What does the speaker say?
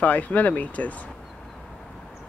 5 millimeters.